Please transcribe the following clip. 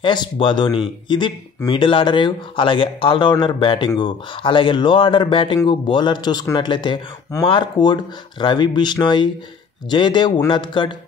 Yes Badoni. ఇది middle order అలాగే allrounder batting. అలాగే లో order batting bowler చూసుకున్నట్లయితే Mark Wood, Ravi Bishnoi, Jaydev Unadkat,